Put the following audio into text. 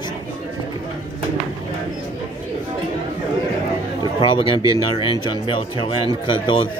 There's probably going to be another engine on the middle tail end because those